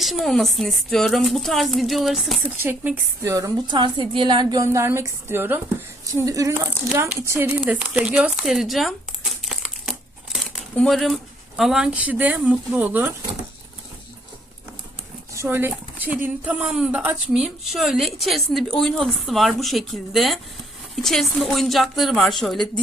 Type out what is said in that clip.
Olmasını istiyorum. Bu tarz videoları sık sık çekmek istiyorum. Bu tarz hediyeler göndermek istiyorum. Şimdi ürünü açacağım. İçeriğini de size göstereceğim. Umarım alan kişi de mutlu olur. Şöyle içeriğini tamamını da açmayayım. Şöyle içerisinde bir oyun halısı var bu şekilde. İçerisinde oyuncakları var şöyle.